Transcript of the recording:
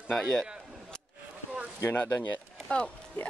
Not yet. You're not done yet. Oh, yeah.